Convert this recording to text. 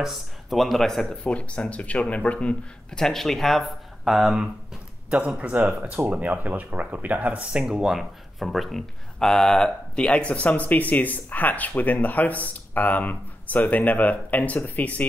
The one that I said that 40% of children in Britain potentially have doesn't preserve at all in the archaeological record. We don't have a single one from Britain. The eggs of some species hatch within the host, so they never enter the feces.